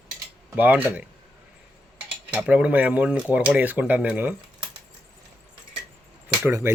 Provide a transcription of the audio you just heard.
బాగుంటుంది. అప్పుడప్పుడు మా అమౌంట్ కూర కూడా వేసుకుంటాను నేను. పుట్టుడు.